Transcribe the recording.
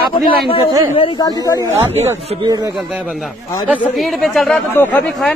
अपनी लाइन पे थे। मेरी गलती थोड़ी है। आपकी गलती। स्पीड में चलता है बंदा। तो स्पीड पे चल रहा है तो धोखा भी खाया।